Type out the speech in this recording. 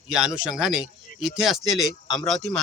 या अनुषंगाने इथे असलेले अमरावती.